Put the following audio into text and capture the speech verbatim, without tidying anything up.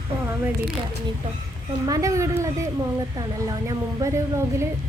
പോകാൻ വേണ്ടിയിട്ട് ഇറങ്ങിട്ടോ. ഉമ്മാന്റെ വീടുള്ളത് മോങ്ങത്താണല്ലോ. ഞാൻ മുമ്പൊരു വ്ളോഗിൽ.